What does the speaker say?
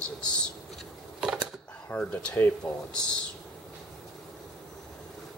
It's hard to tape while it's.